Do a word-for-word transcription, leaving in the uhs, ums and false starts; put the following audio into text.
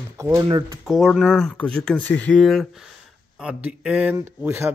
Corner to corner, 'cause you can see here at the end we have